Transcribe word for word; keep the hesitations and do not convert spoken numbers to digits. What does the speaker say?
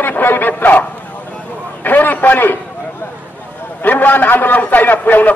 फेरिभित्र फेरि पनि लिम्बुवान आन्दोलन उचाइमा पुर्याउन।